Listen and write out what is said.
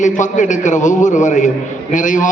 பங்கெடுக்கிற ஒவ்வொருவரையும் நிறைவா.